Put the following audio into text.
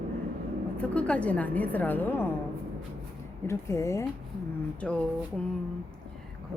특급까지는 아니더라도 이렇게 조금.